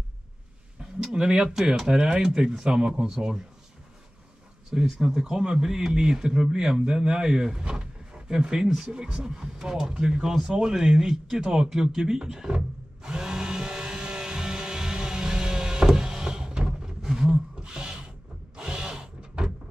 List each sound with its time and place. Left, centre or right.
0.7 s a man's voice: centre
4.6 s a man's voice: centre
11.3 s wood: centre
18.6 s drill: centre